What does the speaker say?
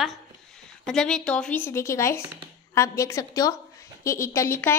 मतलब ये टॉफ़ी से देखिए गाइस, आप देख सकते हो ये इटली का है।